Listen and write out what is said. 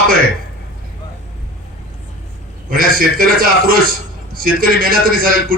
आहे. पण या शेतकऱ्याचा आक्रोश, शेतकरी मेला तरी चालेल.